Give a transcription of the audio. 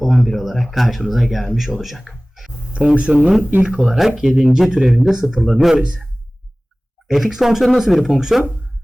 11 olarak karşımıza gelmiş olacak. Fonksiyonun ilk olarak 7. türevinde sıfırlanıyor ise. Fx fonksiyonu nasıl bir fonksiyon?